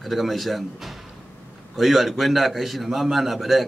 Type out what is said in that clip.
Katika maisha yangu. Kwa hiyo alikwenda akaishi na mama na baadaye.